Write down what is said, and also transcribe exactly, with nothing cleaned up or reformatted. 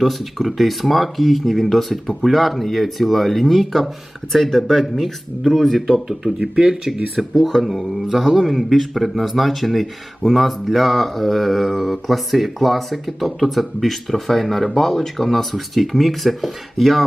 Досить крутий смак їхній, він досить популярний, є ціла лінійка. Це йде bag mix, друзі, тобто тут і пельчик, і сипуха. Ну, загалом він більш предназначений у нас для е, класи, класики, тобто це більш трофейна рибалочка, у нас у стік мікси. Я